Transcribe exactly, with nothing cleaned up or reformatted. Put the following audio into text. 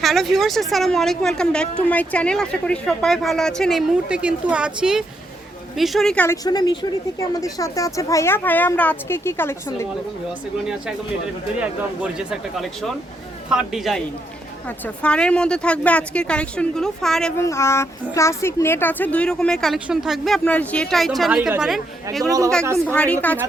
Hello viewers, আসসালামু আলাইকুম, welcome back to my channel. আশা করি সবাই ভালো আছেন। এই মুহূর্তে কিন্তু আছি মিশরি কালেকশনে। মিশরি থেকে আমাদের সাথে আছে ভাইয়া। ভাইয়া, আমরা আজকে কি কালেকশন দেখব? এগুলো নিয়ে আছে একদম নেটের ভিতরে একদম গর্জিয়াস একটা collection, fur design. আচ্ছা, ফারের মধ্যে থাকবে আজকের কালেকশনগুলো। ফার এবং ক্লাসিক নেট আছে, দুই রকমের কালেকশন থাকবে। আপনারা যেটা ইচ্ছা নিতে পারেন। এগুলো কিন্তু একদম ভারী কাজ।